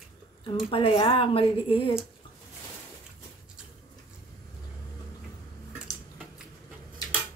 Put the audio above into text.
Ampalaya, ang maliliit.